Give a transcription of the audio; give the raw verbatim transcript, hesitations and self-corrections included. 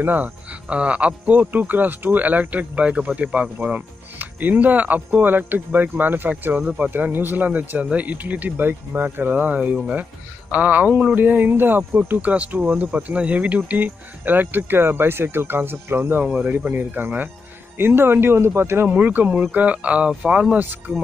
அப்படின்னா அப்கோ two cross two electric பைக்கை பற்றி பார்க்க போகிறோம். இந்த அப்கோ electric bike manufacture வந்து பார்த்தீங்கன்னா நியூசிலாந்தை சேர்ந்த utility bike maker தான் இவங்க. அவங்களுடைய இந்த அப்கோ two cross two வந்து பார்த்தீங்கன்னா heavy duty electric bicycle கான்செப்டில் வந்து அவங்க ரெடி பண்ணியிருக்காங்க. இந்த வண்டி வந்து பார்த்தீங்கன்னா முழுக்க முழுக்க ஃபார்மர்ஸ்க்கு.